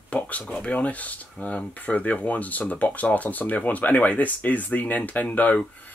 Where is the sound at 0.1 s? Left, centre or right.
Left.